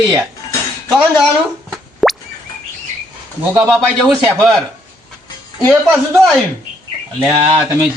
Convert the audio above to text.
યાર. તો જવાનું? ગોગા બાપા જવું સેફર. એ પાછું તો આવ્યું. અલ્યા, તમે.